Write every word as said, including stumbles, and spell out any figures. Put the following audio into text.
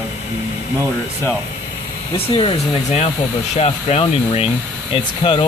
The motor itself. This here is an example of a shaft grounding ring. It's cut